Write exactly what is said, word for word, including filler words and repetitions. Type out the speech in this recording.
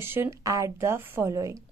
Add the following.